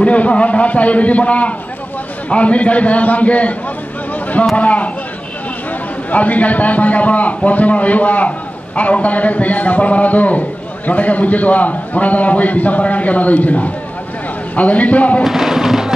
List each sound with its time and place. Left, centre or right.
0.0 s a man's voice: left
4.1 s a sound: left
4.6 s a man's voice: left
6.0 s a man's voice: left
15.2 s music: centre